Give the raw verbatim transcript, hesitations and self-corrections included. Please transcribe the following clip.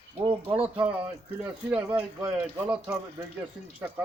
Bu Galata Kulesi'yle ve Galata bölgesinin işte.